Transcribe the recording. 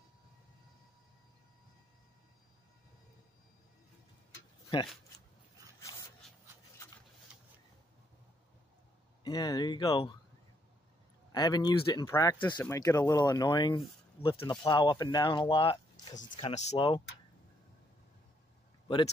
Yeah, there you go. I haven't used it in practice. It might get a little annoying lifting the plow up and down a lot because it's kind of slow. But it's